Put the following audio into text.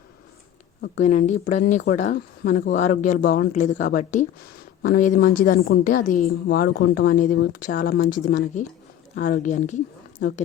ఓకేనండి. ఇప్పుడు అన్నీ కూడా మనకు ఆరోగ్యాలు బాగుండట్లేదు కాబట్టి మనం ఏది మంచిది అనుకుంటే అది వాడుకుంటాం అనేది చాలా మంచిది మనకి ఆరోగ్యానికి. ఓకే.